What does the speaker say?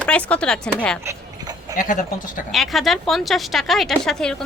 Price কত রাখছেন ভাইয়া? 1050 টাকা। 1050 টাকা। এটার সাথে এরকম।